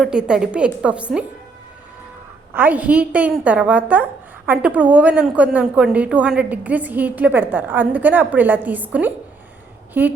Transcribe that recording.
తడిపి ఎగ్ పఫ్స్ని ఆ హీట్ అయిన తర్వాత, అంటే ఇప్పుడు ఓవెన్ అనుకోండి 200 డిగ్రీస్ హీట్లో పెడతారు. అందుకని అప్పుడు ఇలా తీసుకుని హీట్.